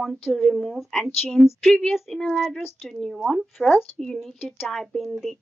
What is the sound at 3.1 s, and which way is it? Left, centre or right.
A woman's voice, centre.